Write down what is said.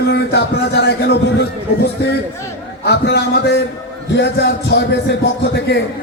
আপনারা যারা এখানে উপস্থিত, আপনারা আমাদের 2006 ব্যাচের পক্ষ থেকে।